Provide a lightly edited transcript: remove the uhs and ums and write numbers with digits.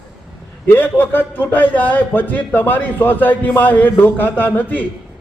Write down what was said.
એક વખત ચૂંટાઈ જાય પછી તમારી સોસાયટીમાં એ ડોકાતા નથી.